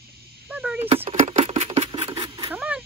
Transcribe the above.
Come on, birdies. Come on.